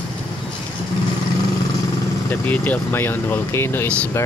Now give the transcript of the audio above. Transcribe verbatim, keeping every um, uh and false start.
The beauty of Mayon Volcano is very